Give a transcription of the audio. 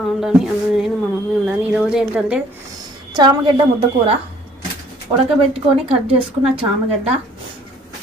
ఉండాలి, అందులో నేను మా మమ్మీ ఉండాలి. ఈరోజు ఏంటంటే చామగడ్డ ముద్దకూర ఉడకబెట్టుకొని కట్ చేసుకున్న చామగడ్డ.